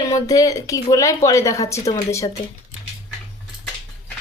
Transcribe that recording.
এর মধ্যে কি গোলায় পরে দেখাচ্ছি তোমাদের সাথে।